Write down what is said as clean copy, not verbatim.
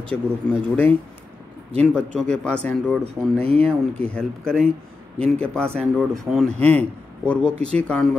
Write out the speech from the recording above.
बच्चे ग्रुप में जुड़ें। जिन बच्चों के पास एंड्रॉयड फ़ोन नहीं है उनकी हेल्प करें। जिनके पास एंड्रॉयड फ़ोन हैं और वो किसी कारण।